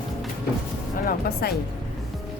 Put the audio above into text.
แล้วเราก็ใส่